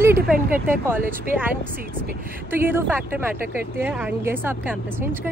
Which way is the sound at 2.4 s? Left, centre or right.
Centre.